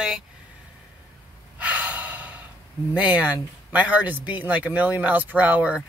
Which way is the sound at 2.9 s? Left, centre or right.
Centre.